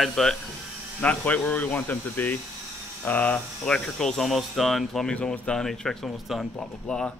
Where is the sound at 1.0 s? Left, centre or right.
Left.